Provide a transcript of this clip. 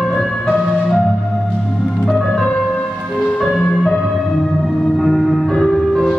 (no speech)